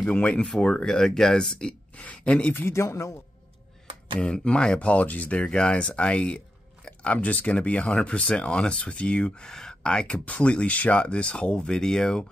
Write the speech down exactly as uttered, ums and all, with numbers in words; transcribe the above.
Been waiting for, uh, guys. And if you don't know, and my apologies there, guys. I, I'm just gonna be a hundred percent honest with you. I completely shot this whole video.